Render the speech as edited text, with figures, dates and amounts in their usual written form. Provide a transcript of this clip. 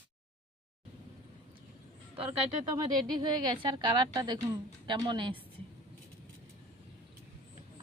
তরকারিটা তো আমার রেডি হয়ে গেছে, আর কালারটা দেখুন কেমন এসছে।